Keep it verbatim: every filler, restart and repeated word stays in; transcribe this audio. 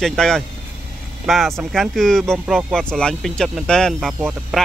ចេញទៅហើយ។ បាទសំខាន់គឺបងប្រុសគាត់ស្រឡាញ់ពេញចិត្តមែនតើបាទពណ៌ទឹកប្រាក់។